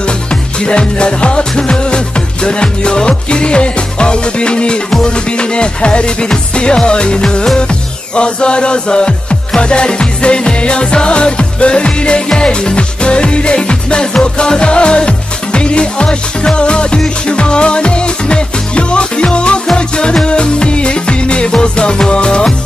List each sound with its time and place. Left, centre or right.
0.0 s music: left